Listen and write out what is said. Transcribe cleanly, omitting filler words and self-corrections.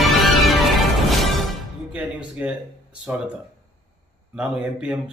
UK ನ್ಯೂಸ್ಗೆ ಸ್ವಾಗತ. ನಾನು MPM.